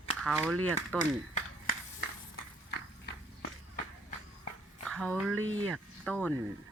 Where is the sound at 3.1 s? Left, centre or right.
Left.